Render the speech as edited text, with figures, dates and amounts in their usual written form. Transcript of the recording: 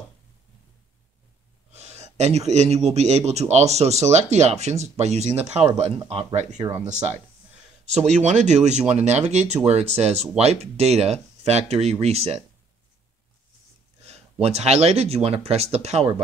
And you will be able to also select the options by using the power button right here on the side. So what you want to do is you want to navigate to where it says Wipe Data Factory Reset. Once highlighted, you want to press the power button.